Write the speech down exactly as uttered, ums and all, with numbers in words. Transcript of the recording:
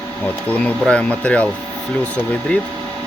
От, коли ми вибираємо матеріал флюсовий дріт,